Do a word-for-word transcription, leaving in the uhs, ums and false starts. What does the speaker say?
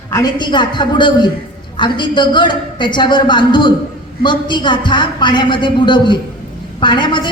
आणि ती गाथा बुडवली. अगदी दगड त्याच्यावर बांधून मग ती गाथा पाण्यामध्ये बुडवली. पाण्यामध्ये.